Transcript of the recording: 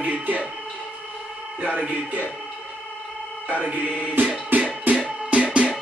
Get that. Gotta get that. Gotta get that.